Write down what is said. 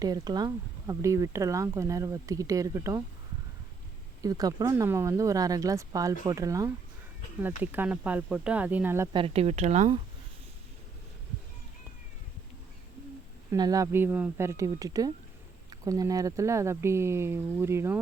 இருக்கலாம். அப்படியே விட்டுறலாம், கொஞ்ச நேரம் வற்றிக்கிட்டே இருக்கட்டும். இதுக்கப்புறம் நம்ம வந்து ஒரு அரை கிளாஸ் பால் போட்டுடலாம். நல்லா திக்கான பால் போட்டு அதையும் நல்லா பெரட்டி விட்டுறலாம். நல்லா அப்படியே பெரட்டி விட்டுட்டு கொஞ்ச நேரத்தில் அது அப்படியே ஊறிடும்.